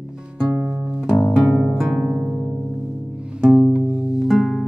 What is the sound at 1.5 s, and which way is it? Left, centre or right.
Music, centre.